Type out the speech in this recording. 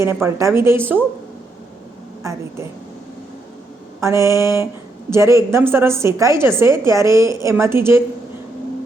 એને પલટાવી દઈશું આ રીતે. અને જ્યારે એકદમ સરસ શેકાઈ જશે ત્યારે એમાંથી જે